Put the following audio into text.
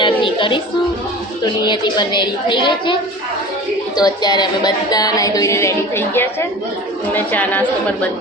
આરતી કરીશું. તો નિયતિ પણ રેડી થઈ ગઈ છે. તો અત્યારે અમે બધા નાહી ધોઈને રેડી થઈ ગયા છે અને ચા નાસ્તો પણ.